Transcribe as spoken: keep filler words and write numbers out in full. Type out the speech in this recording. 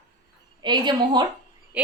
এই যে মোহর।